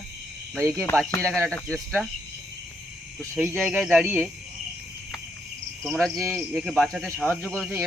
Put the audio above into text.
বা একে বাঁচিয়ে রাখার একটা চেষ্টা। তো সেই জায়গায় দাঁড়িয়ে তোমরা যে একে বাঁচাতে সাহায্য করেছো।